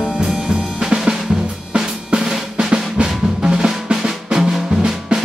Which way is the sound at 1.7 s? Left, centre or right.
Centre.